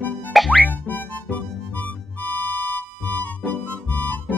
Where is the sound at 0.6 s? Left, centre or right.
Left.